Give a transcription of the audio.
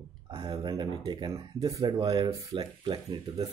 I have randomly taken this red wire, select connecting it to this.